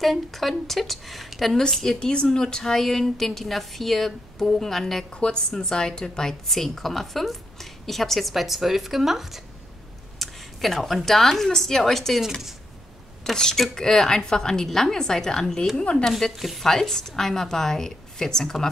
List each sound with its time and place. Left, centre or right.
0.0 s a woman's voice: centre
1.6 s a woman's voice: centre
5.1 s a woman's voice: left; by 12.2 s centre
12.2 s speech: centre
13.2 s a woman's voice: centre
16.1 s a woman's voice: centre
16.6 s a woman's voice: centre